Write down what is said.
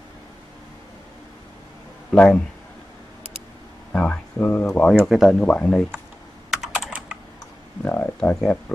Plan. Rồi cứ bỏ vô cái tên của bạn đi. Rồi target.